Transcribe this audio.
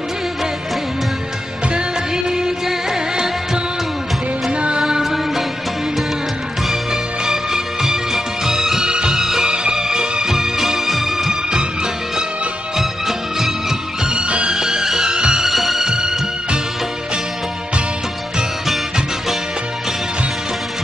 रखना, कभी दरख्तों पे नाम लिखना।